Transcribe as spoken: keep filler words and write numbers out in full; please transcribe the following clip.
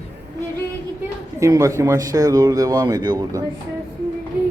Nereye gidiyor ki? İn bakayım, aşağıya doğru devam ediyor buradan. Aşağısı nereye?